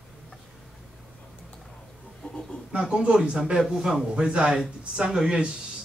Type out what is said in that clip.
那工作里程碑的部分，我会在3个月。